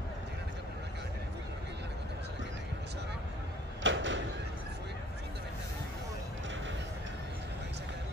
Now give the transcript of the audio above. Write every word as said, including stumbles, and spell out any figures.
De gran etapa en Huracán, en el fútbol argentino le contamos a la gente que no lo sabe. Fue fundamental en el globo. Ahí saca de